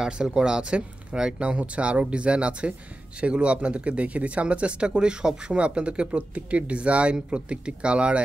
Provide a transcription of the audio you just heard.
Tassel করা আছে। Right now হচ্ছে আরও ডিজাইন আছে, সেগুলো আপনাদেরকে দেখিয়ে দিচ্ছি। আমরা চেষ্টা করি সবসময় আপনাদেরকে প্রত্যেকটি ডিজাইন, প্রত্যেকটি কালার।